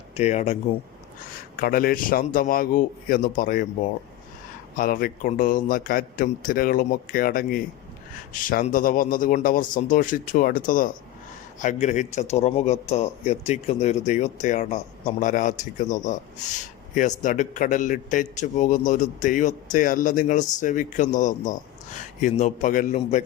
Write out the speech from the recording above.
കാറ്റേ അടങ്ങൂ, കടലെ ശാന്തമാകൂ എന്ന് പറയുമ്പോൾ അലറിക്കൊണ്ടുനിന്ന കാറ്റും തിരകളുമൊക്കെ അടങ്ങി ശാന്തത വന്നതുകൊണ്ട് അവർ സന്തോഷിച്ചു. അടുത്തത് ആഗ്രഹിച്ച തുറമുഖത്ത് എത്തിക്കുന്ന ഒരു ദൈവത്തെയാണ് നമ്മൾ ആരാധിക്കുന്നത്. യെസ്, നടുക്കടലിൽ ഇട്ടേച്ചു പോകുന്ന ഒരു ദൈവത്തെ അല്ല നിങ്ങൾ സേവിക്കുന്നതെന്ന് ഇന്ന് പകലും.